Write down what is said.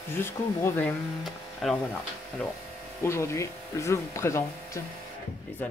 Jusqu'au brevet. Alors voilà. Alors aujourd'hui, je vous présente les